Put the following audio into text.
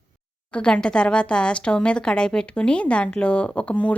ఒక గంట తర్వాత స్టవ్ మీద కడాయి పెట్టుకుని దాంట్లో ఒక 3